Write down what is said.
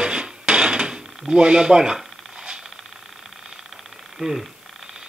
Guanabana.